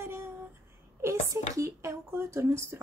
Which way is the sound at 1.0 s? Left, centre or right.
Right.